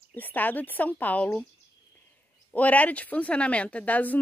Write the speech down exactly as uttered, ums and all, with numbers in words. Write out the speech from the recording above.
estado de São Paulo. O horário de funcionamento é das